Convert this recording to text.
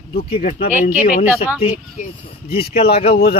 दुख की घटना बहन जी हो नहीं सकती, जिसका लागा वो।